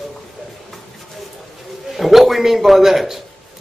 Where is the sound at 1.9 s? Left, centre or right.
Centre.